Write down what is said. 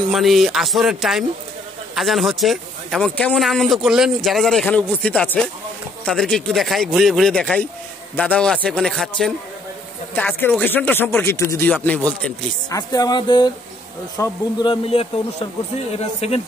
মানে আসরের টাইম, আজান হচ্ছে, এবং কেমন আনন্দ করলেন যারা যারা এখানে উপস্থিত আছে তাদেরকে একটু দেখাই, ঘুরিয়ে ঘুরিয়ে দেখাই। দাদাও আছে ওখানে খাচ্ছেন। তা আজকের ওকেশনটা সম্পর্কে একটু যদি আপনি বলতেন প্লিজ। আজকে আমাদের সব বন্ধুরা মিলে একটা অনুষ্ঠান করছি, এটা সেকেন্ড।